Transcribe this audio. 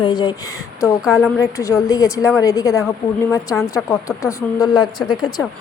হয়ে যায়। তো কাল আমরা একটু জলদি গেছিলাম। আর এদিকে দেখো পূর্ণিমার চাঁদটা কতটা সুন্দর লাগছে, দেখেছো?